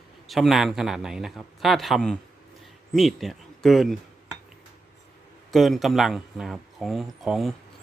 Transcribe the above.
ชำนาญขนาดไหนนะครับ ถ้าทำ มีดเนี่ยเกินกำลังนะครับของ